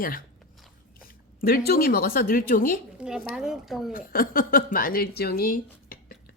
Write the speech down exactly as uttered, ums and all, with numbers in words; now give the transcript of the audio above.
야. 늘종이 먹었어? 늘종이? 네, 마늘종이. 마늘종이.